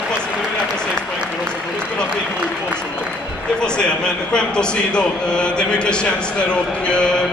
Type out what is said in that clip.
Hoppas att det vill äta 6 poäng för oss och vi spelar fin fotboll, så vi får se. Men skämt åsido, det är mycket känslor och.